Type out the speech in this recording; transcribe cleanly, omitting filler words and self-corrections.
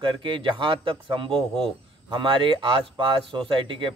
करके जहां तक संभव हो हमारे आसपास सोसाइटी के।